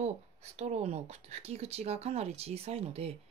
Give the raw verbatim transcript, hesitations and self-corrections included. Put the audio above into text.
ストローの吹き口がかなり小さいので。